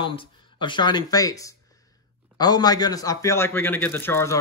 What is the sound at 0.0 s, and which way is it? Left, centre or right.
A man's voice, centre.